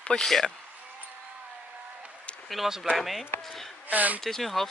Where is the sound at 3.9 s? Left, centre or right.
Right.